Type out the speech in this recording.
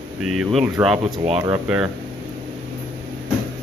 The little droplets of water up there,